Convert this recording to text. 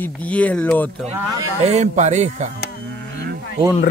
Y 10 el otro. Es en pareja. Un